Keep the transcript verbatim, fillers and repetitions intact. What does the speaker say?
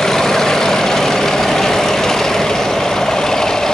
(no speech)